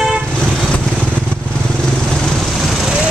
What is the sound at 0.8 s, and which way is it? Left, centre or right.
Motorcycle, right.